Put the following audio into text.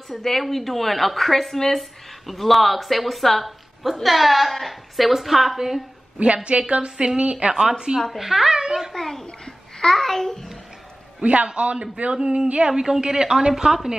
Today we doing a Christmas vlog. Say what's up. What's up? Say what's poppin'. We have Jacob, Sydney, and Auntie. Hi. Hi. We have on the building, and yeah, we gonna get it on and popping.